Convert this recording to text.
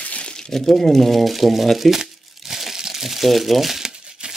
Επόμενο κομμάτι, αυτό εδώ.